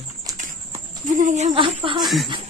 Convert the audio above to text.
Mana yang apa?